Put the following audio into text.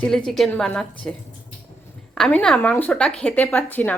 Chilli chicken বানাচ্ছে। আমি না মাংসটা খেতে পাচ্ছি না।